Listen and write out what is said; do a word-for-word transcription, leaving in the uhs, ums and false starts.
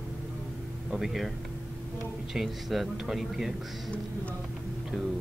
Over here, you change the twenty P X to